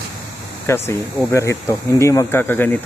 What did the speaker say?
Kasi overheat to. Hindi magkakaganito.